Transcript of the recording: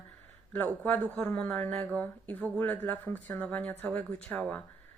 Dla układu hormonalnego i w ogóle dla funkcjonowania całego ciała.